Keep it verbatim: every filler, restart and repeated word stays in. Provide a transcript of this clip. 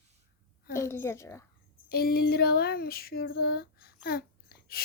elli lira. elli lira var mı şurada? Ha.